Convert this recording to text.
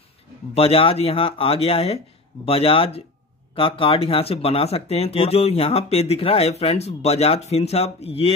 बजाज यहाँ आ गया है, बजाज का कार्ड यहाँ से बना सकते हैं। तो जो यहाँ पे दिख रहा है फ्रेंड्स बजाज फिनसर्व, ये